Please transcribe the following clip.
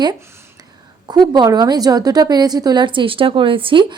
খুব বড়, আমি যতটা পেরেছি তোলার চেষ্টা করেছি।